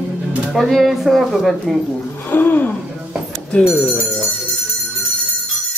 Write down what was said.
Podívej se na to, tatínku. Ty.